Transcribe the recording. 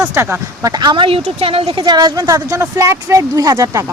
টাকা, বাট আমার YouTube channel দেখে যারা আসবেন তাদের জন্য ফ্ল্যাট রেট 2000 টাকা।